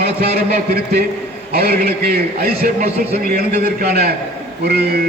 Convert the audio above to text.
மனசாரமாக திருத்தி அவர்களுக்கு ஐசேப் மசூல் சங்கம் இணைந்ததற்கான ஒரு